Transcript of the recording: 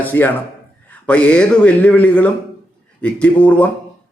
രാശിയാണ്. അപ്പം ഏത് വെല്ലുവിളികളും യുക്തിപൂർവം